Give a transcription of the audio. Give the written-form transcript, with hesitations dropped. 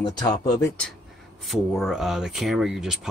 On the top of it for the camera, you just pop.